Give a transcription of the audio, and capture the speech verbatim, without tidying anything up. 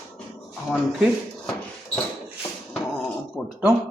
அவனுக்கு போட்டுட்டோம்.